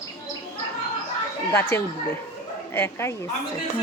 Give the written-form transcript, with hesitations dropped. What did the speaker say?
গাছে উঠবে, একাই এসছে।